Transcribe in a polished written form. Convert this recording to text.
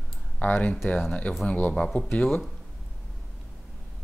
A área interna eu vou englobar a pupila.